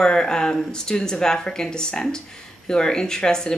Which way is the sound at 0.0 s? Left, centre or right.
Centre.